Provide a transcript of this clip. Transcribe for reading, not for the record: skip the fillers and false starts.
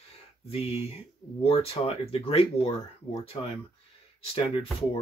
The wartime, the Great War wartime standard for